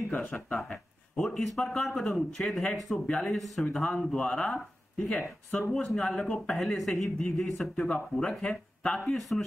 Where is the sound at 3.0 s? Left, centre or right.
Left.